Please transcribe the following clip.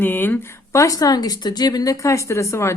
Başlangıçta cebinde kaç lirası vardır?